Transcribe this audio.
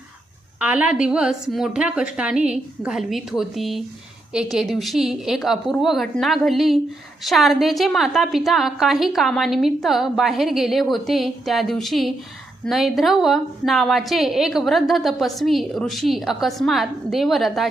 आला दिवस मोठ्या कष्टाने घालवीत होती. एके दिवशी एक अपूर्व घटना घडली. शारदेचे माता-पिता काही कामानिमित्त बाहेर गेले होते. त्या दिवशी नैध्रव नावाचे एक वृद्ध तपस्वी ऋषी अकस्मात देवरथाशी.